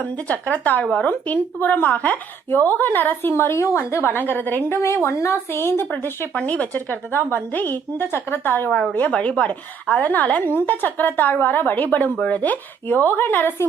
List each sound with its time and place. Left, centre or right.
0.3 s a woman's voice: centre
5.0 s a woman's voice: left